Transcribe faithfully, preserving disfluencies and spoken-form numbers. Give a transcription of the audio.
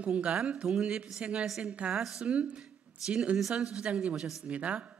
공감 독립생활센터 숨 진은선 소장님 오셨습니다.